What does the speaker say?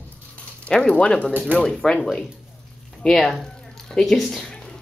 Every one of them is really friendly. Yeah, they just...